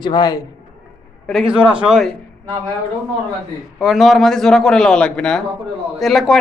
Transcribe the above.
ভাই, এটা কি জোড়া সয়? না ভাই, ওটাও নরমাদি। ও নর্মাদি জোড়া করে লওয়া লাগবে না? জোড়া করে লওয়া লাগবে। এলা কয়?